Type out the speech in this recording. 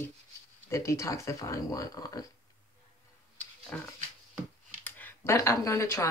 the detoxifying one on. But I'm going to try.